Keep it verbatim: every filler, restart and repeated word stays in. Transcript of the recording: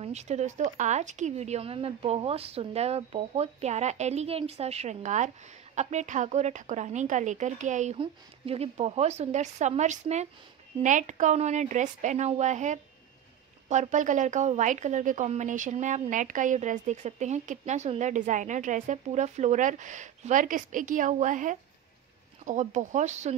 तो दोस्तों आज की वीडियो में मैं बहुत सुंदर और बहुत प्यारा एलिगेंट सा श्रृंगार अपने ठाकुर और ठकुरानी का लेकर के आई हूँ, जो कि बहुत सुंदर समर्स में नेट का उन्होंने ड्रेस पहना हुआ है। पर्पल कलर का और वाइट कलर के कॉम्बिनेशन में आप नेट का ये ड्रेस देख सकते हैं। कितना सुंदर डिज़ाइनर ड्रेस है, पूरा फ्लोरल वर्क इस पर किया हुआ है और बहुत सुंदर।